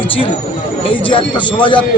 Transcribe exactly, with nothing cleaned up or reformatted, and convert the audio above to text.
মিছিল, এই যে একটা শোভাযাত্রা।